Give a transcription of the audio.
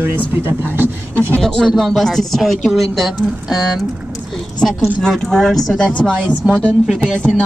Is Budapest. If the old one was destroyed during the Second World War, so that's why it's modern, rebuilt in